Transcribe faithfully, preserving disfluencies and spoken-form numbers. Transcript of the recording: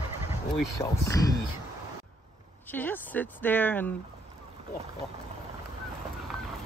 We shall see. She just sits there and...